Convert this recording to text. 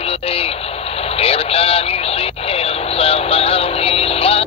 Late. Every time you see him southbound, he's flying.